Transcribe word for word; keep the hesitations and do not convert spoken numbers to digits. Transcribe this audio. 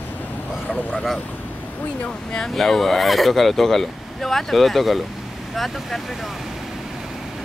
Agárralo por acá. Uy, no, me da miedo. La agua, a ver, tócalo, tócalo. Lo va a tocar. Solo tócalo. Lo va a tocar, pero...